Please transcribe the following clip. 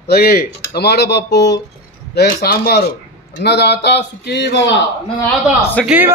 అలాగే టమాటా పప్పు, అలాగే సాంబారు. అన్నదాత సుఖీభవ, అన్నదాత సుఖీ.